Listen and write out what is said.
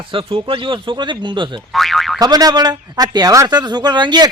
છોકરો જેવો છોકરો છે, ભૂંડો છે, ખબર ના પડે. આ તહેવાર છે તો છોકરો રંગીએ.